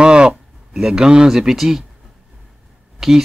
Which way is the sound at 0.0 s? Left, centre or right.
Right.